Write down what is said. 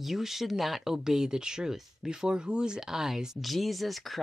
You should not obey the truth, before whose eyes Jesus Christ.